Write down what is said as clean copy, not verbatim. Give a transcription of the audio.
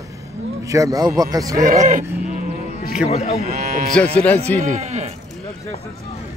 جامعه وباقا صغيرة. بزازلها زينين.